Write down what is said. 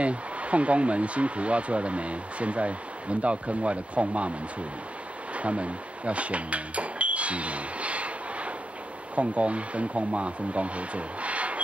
矿工们辛苦挖出来的煤，现在轮到坑外的矿妈们处理。他们要选煤、洗煤。矿工跟矿妈分工合作。